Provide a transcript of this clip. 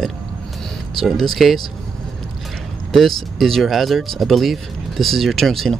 So in this case, this is your hazards, I believe. This is your turn signal.